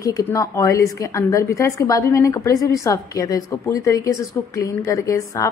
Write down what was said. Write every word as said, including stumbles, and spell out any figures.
देखिए कितना ऑयल इसके अंदर भी था। इसके बाद भी मैंने कपड़े से भी साफ किया था इसको, पूरी तरीके से इसको क्लीन करके साफ।